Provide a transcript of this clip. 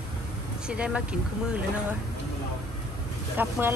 ຊິໄດ້ມາກິນຄູ່ມື້ແລ້ວເນາະ. ກັບເມືອ.